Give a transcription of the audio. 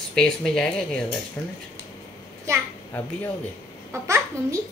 Space में जाएगा क्या एस्ट्रोनॉट? क्या? आप भी जाओगे? पापा, मम्मी।